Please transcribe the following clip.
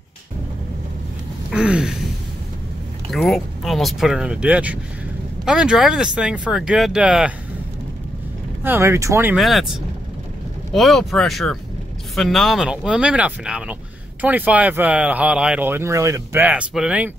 Oh, almost put her in a ditch. I've been driving this thing for a good, maybe 20 minutes. Oil pressure, phenomenal. Well, maybe not phenomenal. 25 hot idle isn't really the best, but it ain't.